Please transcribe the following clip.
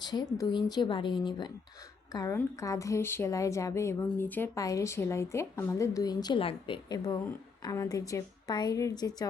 2 ইঞ্চি বাড়িয়ে নেবেন, কারণ কাঁধের সেলাই যাবে এবং নিচের পায়ের সেলাইতে আমাদের 2 ইঞ্চি লাগবে। এবং আমাদের যে পায়ের যে